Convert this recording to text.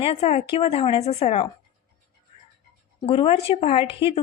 किंवा धावण्याचा सराव. गुरुवारची पहाट ही.